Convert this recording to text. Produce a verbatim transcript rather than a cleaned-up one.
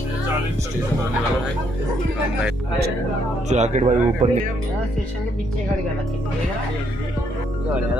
Station आने वाला है। जैकेट भाई ऊपर। स्टेशन के पीछे खड़े कर रखी थी।